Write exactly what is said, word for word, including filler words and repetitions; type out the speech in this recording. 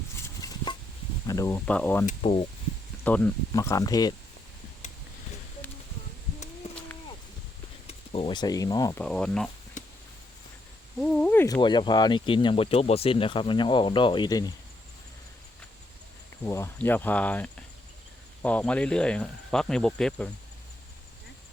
มาดูป้าออนปลูกต้นมะขามเทศ โอ้ยใส่อีกเนาะป้าออนเนาะ โอ้ยถั่วยาพานี่กินยังบ่จบบ่สิ้นนะครับ มันยังออกดอกอีกเลยนี่ ถั่วยาพา ออกมาเรื่อยๆฟักนี่บ่เก็บเลย